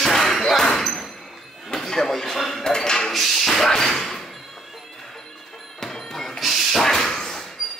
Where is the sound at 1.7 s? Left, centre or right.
Centre.